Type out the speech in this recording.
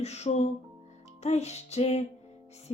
Йшов, та й ще.